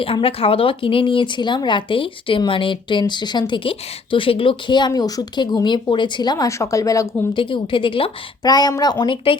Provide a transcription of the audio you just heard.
আমরা খাওয়া দাওয়া কিনে নিয়েছিলাম রাতেই, মানে ট্রেন স্টেশন থেকেই। তো সেগুলো খেয়ে আমি ওষুধ খেয়ে ঘুমিয়ে পড়েছিলাম। আর সকালবেলা ঘুম থেকে উঠে দেখলাম প্রায় আমরা অনেকটাই।